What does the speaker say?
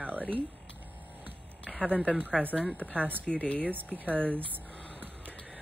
Reality. I haven't been present the past few days because